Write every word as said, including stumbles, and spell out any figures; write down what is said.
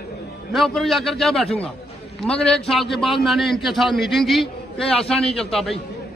मैं ऊपर जाकर क्या बैठूंगा। मगर एक साल के बाद मैंने इनके साथ मीटिंग की कि ऐसा नहीं चलता भाई।